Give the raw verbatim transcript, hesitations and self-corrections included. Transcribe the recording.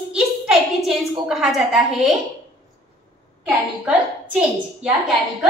इस टाइप के चेंज को कहा जाता है केमिकल चेंज या केमिकल।